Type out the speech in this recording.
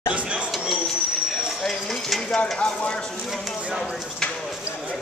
Hey, we got it hot wire, so we don't need the outriggers to go up.